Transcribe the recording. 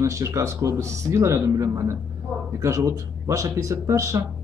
З Черкаської області сиділа рядом біля мене і каже: от ваша 51-ша.